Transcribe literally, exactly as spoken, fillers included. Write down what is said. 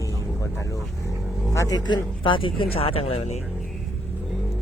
มีคนถ่ายรูป พระอาทิตย์ขึ้นพระอาทิตย์ขึ้นช้าจังเลยวันนี้